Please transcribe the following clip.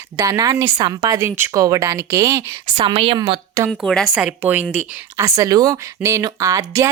ధనాన్ని సంపాదించుకోవడానికే సమయం మొత్తం కూడా సరిపోయింది. అసలు నేను